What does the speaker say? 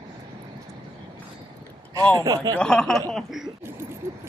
Oh my god.